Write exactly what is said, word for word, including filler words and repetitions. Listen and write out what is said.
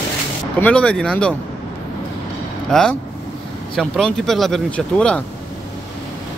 Come lo vedi, Nando? Eh? Siamo pronti per la verniciatura?